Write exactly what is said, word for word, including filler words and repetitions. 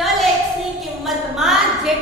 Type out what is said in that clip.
ચલ x ની કિંમતમાં.